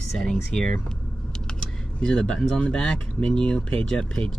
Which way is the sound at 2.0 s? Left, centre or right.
Centre.